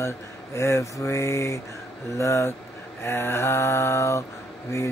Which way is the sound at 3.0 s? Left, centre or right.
Left.